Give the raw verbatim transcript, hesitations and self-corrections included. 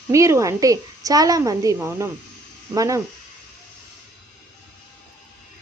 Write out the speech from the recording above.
మీరు అంటే చాలామంది మౌనం మనం.